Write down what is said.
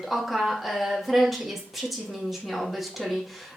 Oka wręcz jest przeciwnie niż miało być, czyli